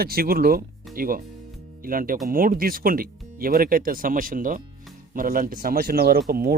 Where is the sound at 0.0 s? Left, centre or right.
Right.